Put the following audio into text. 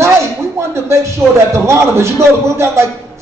Tonight, we wanted to make sure that the lineup, as you notice, we've got like